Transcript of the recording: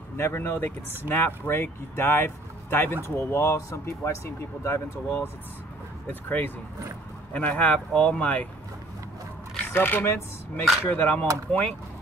Never know, they could snap, break, you dive into a wall. Some people, I've seen people dive into walls. It's crazy. And I have all my supplements, make sure that I'm on point.